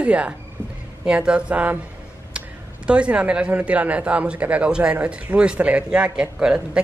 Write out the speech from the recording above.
Tyhjää. Ja toisinaan meillä oli sellainen tilanne, että aamuisin kävi aika usein noita luistelijoita, jääkiekkoilijoita, mutta.